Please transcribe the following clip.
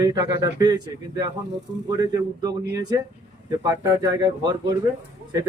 এই টাকাটা পেয়েছে, কিন্তু এখন নতুন করে যে উদ্যোগ নিয়েছে যে পাট্টার জায়গায় ঘর করবে, সেটা।